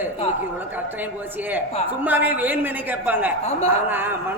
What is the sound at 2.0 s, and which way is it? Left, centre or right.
A man's voice, centre.